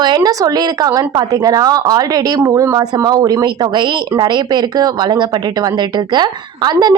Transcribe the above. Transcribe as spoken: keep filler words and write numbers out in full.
என்ன சொல்லியிருக்காங்கன்னு பார்த்தீங்கன்னா, ஆல்ரெடி மூணு மாசமா உரிமை தொகை நிறைய பேருக்கு வழங்கப்பட்டுட்டு வந்துட்டு இருக்கு. அந்த.